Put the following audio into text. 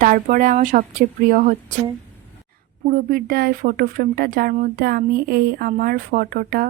তারপরে আমার সবচেয়ে প্রিয় হচ্ছে পুরবীর দেওয়া এই ফটো ফ্রেমটা, যার মধ্যে আমি এই আমার ফটোটা।